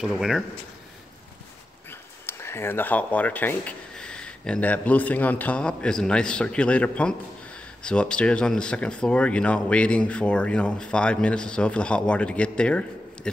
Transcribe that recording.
For the winter. And the hot water tank. And that blue thing on top is a nice circulator pump. So upstairs on the second floor, you're not waiting for, you know, 5 minutes or so for the hot water to get there.